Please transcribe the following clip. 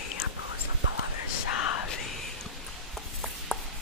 A nossa palavra-chave.